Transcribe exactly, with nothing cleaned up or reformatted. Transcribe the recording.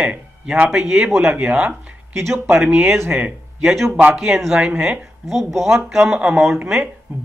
यहां पे ये बोला गया कि जो परमिएज है या जो बाकी एंजाइम है वो बहुत कम अमाउंट में।